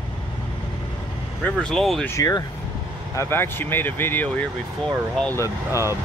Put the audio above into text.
River's low this year. I've actually made a video here before, hauled a